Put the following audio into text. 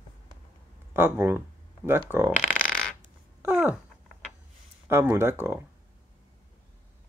Ah bon, d'accord. Ah! Ah bon, d'accord.